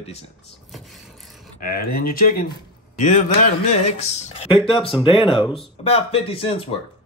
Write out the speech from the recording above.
50 cents. Add in your chicken. Give that a mix. Picked up some Dan-O's, about 50 cents worth.